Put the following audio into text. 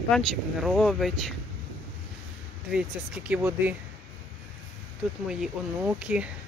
Фонтанчик не робить. Дивіться, скільки води. Тут мої онуки.